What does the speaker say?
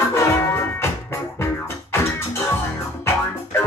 (no speech)